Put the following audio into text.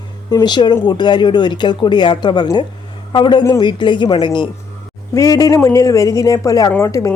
നിമിഷയോടും കൂട്ടുകാരിയോടും ഒരിക്കൽ കൂടി യാത്ര പറഞ്ഞ് അവിടെ നിന്നും വീട്ടിലേക്ക് മടങ്ങി. വീടിന് മുന്നിൽ വെരുകിനെ പോലെ അങ്ങോട്ടും.